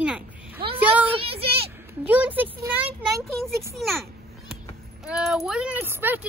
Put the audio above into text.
So, is it? June 69th, 1969. Wasn't expecting.